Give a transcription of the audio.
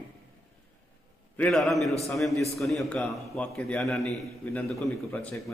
ప్రియులారా, మీరు సమయం తీసుకొని యొక్క వాక్య ధ్యానాన్ని విన్నందుకు మీకు ప్రత్యేకమైన.